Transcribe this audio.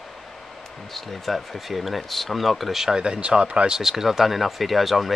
Just leave that for a few minutes. I'm not going to show the entire process because I've done enough videos on